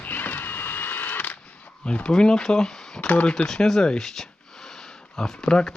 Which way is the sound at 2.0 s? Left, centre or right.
Centre.